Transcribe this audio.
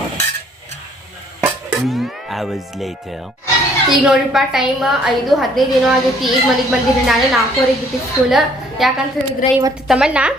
3 hours later. ಈಗ ನೋಡ್ರಿಪ್ಪ, time 5:15 ಏನೋ ಆಗೈತಿ. ಈಗ ಮನೆಗೆ ಬಂದಿನಿ ನಾನು. 4:30ಗೆ ಬಿಟ್ಟಿದ್ದು ಸ್ಕೂಲ್. ಯಾಕಂತ ಹೇಳಿದ್ರೆ ಇವತ್ತು ತಮನ್ನ.